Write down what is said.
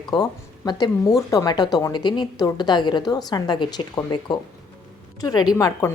ಮತ್ತು 3 ಟೊಮೆಟೊ ತೊಗೊಂಡಿದ್ದೀನಿ, ದೊಡ್ಡದಾಗಿರೋದು ಸಣ್ಣದಾಗಿ ಹೆಚ್ಚಿಟ್ಕೊಬೇಕು. ರೆಡಿ ಮಾಡ್ಕೊಂಡು.